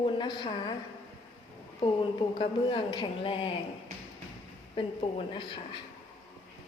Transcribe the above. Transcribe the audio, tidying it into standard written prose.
นนะคะ ปูนปูกระเบื้องแข็งแรง เป็นปูนนะคะ